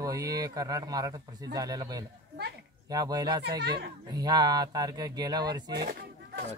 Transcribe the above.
ही कर्नाटक महाराष्ट्रात प्रसिद्ध झालेला बैल. या बैलाचा ह्या तारखे गेल्या वर्षी.